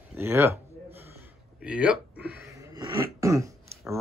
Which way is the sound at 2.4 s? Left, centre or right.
Centre.